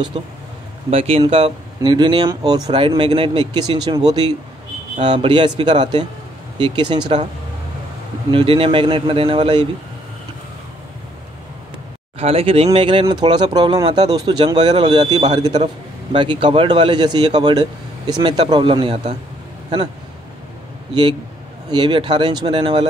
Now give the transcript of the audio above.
दोस्तों। बाकी इनका नियोडिमियम और फ्राइड मैग्नेट में 21 इंच में बहुत ही बढ़िया स्पीकर आते हैं। ये 21 इंच रहा, नियोडिमियम मैग्नेट में रहने वाला ये भी। हालांकि रिंग मैग्नेट में थोड़ा सा प्रॉब्लम आता है दोस्तों, जंग वगैरह लग जाती है बाहर की तरफ। बाकी कवर्ड वाले जैसे ये कवर्ड है, इसमें इतना प्रॉब्लम नहीं आता है ना। ये भी 18 इंच में रहने वाला।